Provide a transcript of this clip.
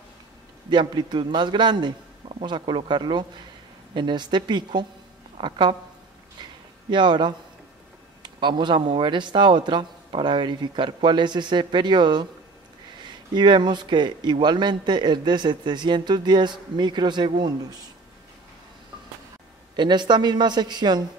De amplitud más grande. Vamos a colocarlo en este pico acá y ahora vamos a mover esta otra para verificar cuál es ese periodo y vemos que igualmente es de 710 microsegundos. En esta misma sección